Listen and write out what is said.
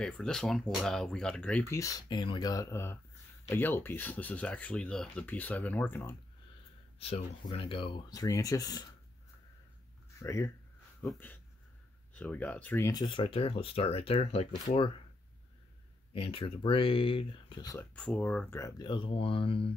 Okay, for this one, we got a gray piece and we got a yellow piece. This is actually the piece I've been working on. So we're gonna go 3 inches right here. Oops. So we got 3 inches right there. Let's start right there like before. Enter the braid, just like before. Grab the other one.